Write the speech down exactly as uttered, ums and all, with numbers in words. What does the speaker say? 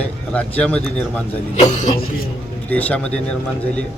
राज्यामध्ये निर्माण झालेली आहे, देशामध्ये निर्माण झाली.